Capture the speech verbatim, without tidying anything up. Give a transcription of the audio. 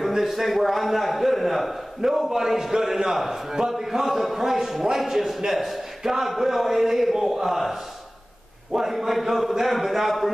From this thing where I'm not good enough. Nobody's good enough. But because of Christ's righteousness, God will enable us. Well, He might do it for them, but not for